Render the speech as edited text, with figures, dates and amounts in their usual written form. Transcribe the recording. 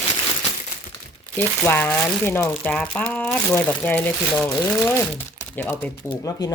พริกหวานพี่น้องจ้าป้าดหน่วยบักใหญ่เลยพี่น้องเอ้ยอยากเอาไปปลูกเนาะพี่น้อง